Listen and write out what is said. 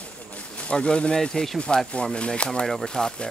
Or go to the meditation platform and they come right over top there.